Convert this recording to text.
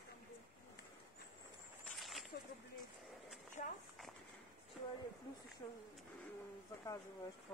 500 рублей в час человек, плюс еще заказываешь.